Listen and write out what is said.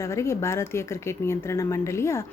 ರವರೆಗೆ ಭಾರತೀಯ ಕ್ರಿಕೆಟ್ ನಿಯಂತ್ರಣ ಮಂಡಳಿಯ.